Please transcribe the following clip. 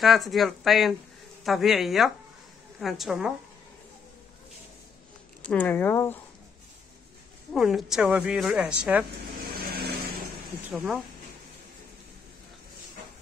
ديال الطين طبيعية هانتوما هنايا، والتوابل والاعشاب هانتوما.